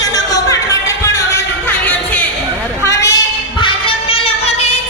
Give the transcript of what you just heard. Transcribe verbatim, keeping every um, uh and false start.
કૌભાંડ માટે પણ અવાજ ઉઠાવ્યો છે. હવે ભાજપના લોકો કહે.